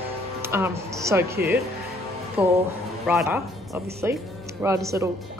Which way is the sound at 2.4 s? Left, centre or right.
Centre.